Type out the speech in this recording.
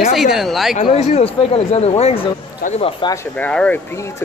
You say you didn't like I know you see those fake Alexander Wangs though. Talking about fashion, man. R.I.P. To